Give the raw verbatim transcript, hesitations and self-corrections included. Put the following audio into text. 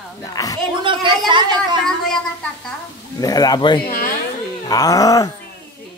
El uno que ya me estaba esperando ya no está acá. ¿De verdad, pues? Sí. Ah.